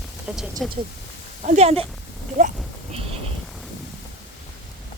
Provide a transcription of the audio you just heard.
천천히, 천천히. 안 돼, 안 돼. 그래.